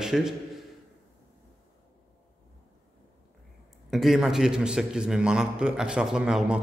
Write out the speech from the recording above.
Qiyməti 78 min manatdır. Ətraflı məlumat.